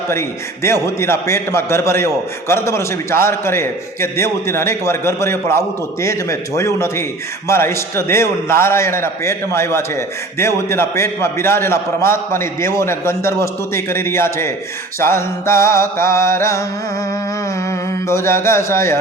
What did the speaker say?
કરી. દેવહૂતિના પેટમાં ગર્ભ રહ્યો. કર્દમ ઋષિ વિચાર કરે કે દેવહૂતિને અનેક વાર ગર્ભ રહ્યો, પણ આવું તો તેજ મેં જોયું નથી. મારા ઈષ્ટદેવ નારાયણ એના પેટમાં આવ્યા છે. દેવહૂતિના પેટમાં બિરાજેલા પરમાત્માની દેવો અને ગંધર્વ સ્તુતિ કરી રહ્યા છે. શાંતાકારમ ભુજગશયનમ.